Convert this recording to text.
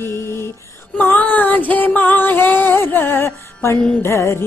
माझे माहेर पंढरी.